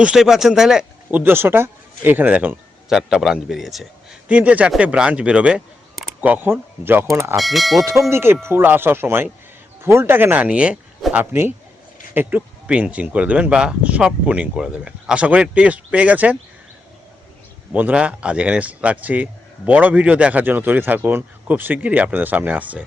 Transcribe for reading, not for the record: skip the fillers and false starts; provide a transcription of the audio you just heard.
বুঝতেই পারছেন তাহলে উদ্দেশ্যটা। এখানে দেখুন 4টা ব্রাঞ্চ বেরিয়েছে, 3টে 4টে ব্রাঞ্চ বেরোবে কখন? যখন আপনি প্রথম দিকে ফুল আসার সময় ফুলটাকে না নিয়ে আপনি একটু পিঞ্চিং করে দেবেন বা সফট পুনিং করে দেবেন। আশা করি টিপস পেয়ে গেছেন বন্ধুরা। আজ এখানে রাখছি। বড় ভিডিও দেখার জন্য তৈরি থাকুন, খুব শিগগিরই আপনাদের সামনে আসছে।